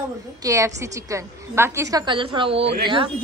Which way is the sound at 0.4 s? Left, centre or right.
Centre.